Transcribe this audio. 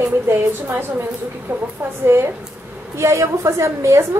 Tenho uma ideia de mais ou menos o que que eu vou fazer. E aí eu vou fazer a mesma